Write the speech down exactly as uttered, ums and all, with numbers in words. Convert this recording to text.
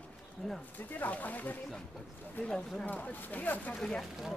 直接老放在这里。你老师嘛？你要这个呀。